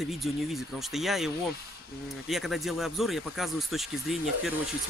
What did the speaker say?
Видео не увидит, потому что я когда делаю обзор, я показываю с точки зрения, в первую очередь,